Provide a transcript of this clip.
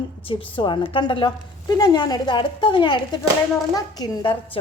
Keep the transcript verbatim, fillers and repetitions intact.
ചിപ്സുമാണ്, കണ്ടല്ലോ. പിന്നെ ഞാൻ എടുത്ത അടുത്തത് ഞാൻ എടുത്തിട്ടുള്ളതെന്ന് പറഞ്ഞാൽ കിൻഡർ.